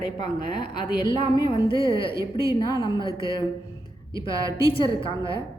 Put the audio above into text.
படைப்பாங்க. அது எல்லாமே வந்து எப்படின்னா, நம்மளுக்கு இப்போ டீச்சர் இருக்காங்க.